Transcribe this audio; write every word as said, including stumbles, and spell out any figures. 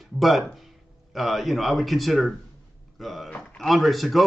But, uh, you know, I would consider uh, Andre Segovia.